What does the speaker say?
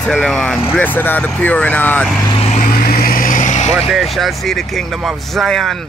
Tell them, man, blessed are the pure in heart, for they shall see the kingdom of Zion.